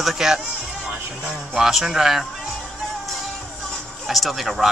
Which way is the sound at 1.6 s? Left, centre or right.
Centre.